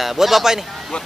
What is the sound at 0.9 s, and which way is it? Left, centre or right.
Speech, left.